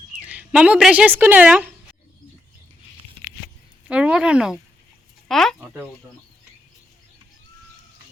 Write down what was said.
మమ్మ బ్రష్ చేసుకున్నారా? పోతాను. అటే పోతాను.